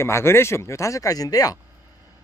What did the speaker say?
마그네슘, 요 5가지인데요.